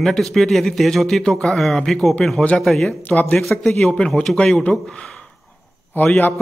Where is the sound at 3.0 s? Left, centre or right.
Left.